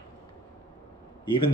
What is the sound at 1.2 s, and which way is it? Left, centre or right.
Speech, centre.